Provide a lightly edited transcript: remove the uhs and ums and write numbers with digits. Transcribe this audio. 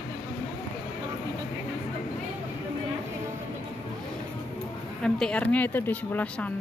MTR-nya itu di sebelah sana.